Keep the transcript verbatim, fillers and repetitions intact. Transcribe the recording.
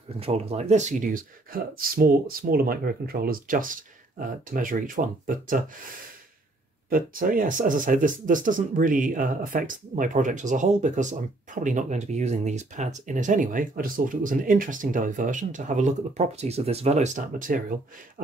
Microcontrollers like this, you'd use uh, small, smaller microcontrollers just uh, to measure each one. But uh, but uh, yes, as I say, this, this doesn't really uh, affect my project as a whole because I'm probably not going to be using these pads in it anyway. I just thought it was an interesting diversion to have a look at the properties of this Velostat material.